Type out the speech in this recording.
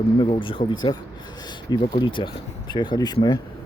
Robimy w Ołdrzychowicach i w okolicach. Przyjechaliśmy.